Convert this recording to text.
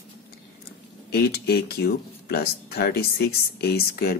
8a cube plus 36a square.